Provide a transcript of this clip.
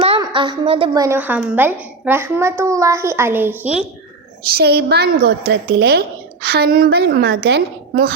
ഇമാം അഹ്മദ് ബനു ഹംബൽ റഹ്മത്തുള്ളാഹി അലൈഹി ഷൈബാൻ ഗോത്രത്തിലെ ഹൻബൽ മകൻ.